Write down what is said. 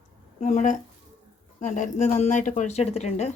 നമ്മുടെ ഇത് നന്നായിട്ട് കുഴച്ചെടുത്തിട്ടുണ്ട്.